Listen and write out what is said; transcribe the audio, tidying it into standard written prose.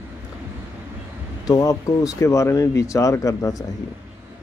तो आपको उसके बारे में विचार करना चाहिए।